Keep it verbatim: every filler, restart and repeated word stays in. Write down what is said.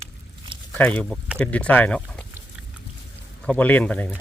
ไข่อยู่บ่เป็นดินทรายเนาะ เขาบ่เล่นปานใดนะ